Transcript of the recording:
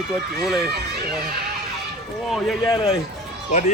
ตัวจิ๋วเลย โอ้เยอะแยะเลยสวัสดี